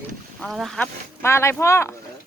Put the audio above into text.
เอาละครับปลาอะไรพ่อ